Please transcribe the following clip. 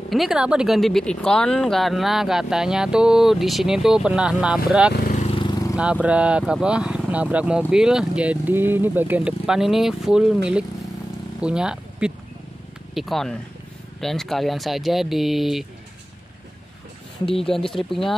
Ini kenapa diganti Beat Icon? Karena katanya tuh di sini tuh pernah nabrak mobil. Jadi ini bagian depan ini full milik punya Beat Icon. Dan sekalian saja diganti strippingnya.